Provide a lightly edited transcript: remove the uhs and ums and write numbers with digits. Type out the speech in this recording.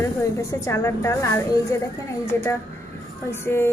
হয়ে গেছে চালার ডাল। আর এই যে দেখেন, এই যেটা হয়েছে।